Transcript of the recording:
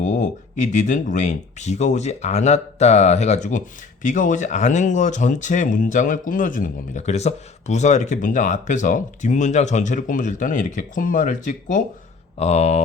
It didn't rain. 비가 오지 않았다 해가지고 비가 오지 않은 거 전체 문장을 꾸며주는 겁니다. 그래서 부사가 이렇게 문장 앞에서 뒷문장 전체를 꾸며줄 때는 이렇게 콤마를 찍고.